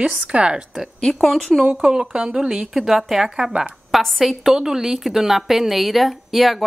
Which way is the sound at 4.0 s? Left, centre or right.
Centre.